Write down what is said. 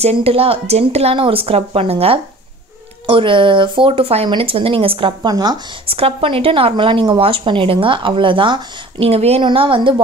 ஜென்டிலான ஒரு ஸ்க்ரப் பண்ணுங்கள். ஒரு 4 to 5 minutes வந்து நீங்கள் ஸ்க்ரப் பண்ணலாம். ஸ்க்ரப் பண்ணிவிட்டு நார்மலாக நீங்கள் வாஷ் பண்ணிவிடுங்க, அவ்வளோதான். நீங்கள் வேணும்னா வந்து